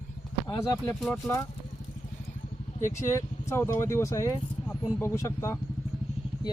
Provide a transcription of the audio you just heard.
आज आपल्या प्लॉटला 114वा दिवस आहे. आपण बघू शकता.